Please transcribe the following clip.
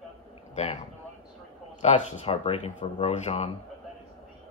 Damn. That's just heartbreaking for Grosjean.